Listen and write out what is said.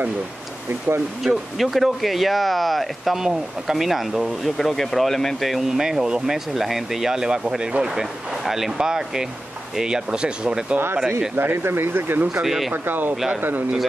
Yo creo que ya estamos caminando. Yo creo que probablemente en un mes o 2 meses la gente ya le va a coger el golpe al empaque y al proceso, sobre todo. Ah, sí, la gente me dice que nunca había empacado plátano. Ni